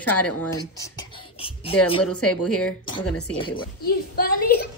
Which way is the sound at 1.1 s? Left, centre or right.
Centre.